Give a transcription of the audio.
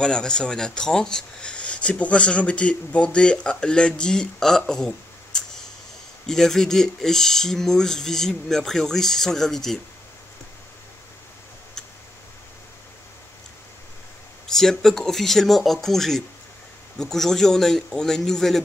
Voilà, WrestleMania 30. C'est pourquoi sa jambe était bandée lundi à Raw. Il avait des ecchymoses visibles, mais a priori c'est sans gravité. CM Punk officiellement en congé. Donc aujourd'hui on a une nouvelle.